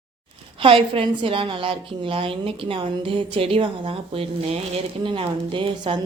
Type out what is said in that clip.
Hi friends, எல்லாம் நல்லா இருக்கீங்களா? இன்றைக்கி நான் வந்து செடி வாங்க தாங்க போயிருந்தேன். ஏற்கனவே நான் வந்து.